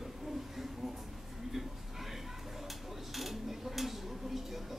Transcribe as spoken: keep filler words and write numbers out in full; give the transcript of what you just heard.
見てますとね。だからここで明確に司法取引あった。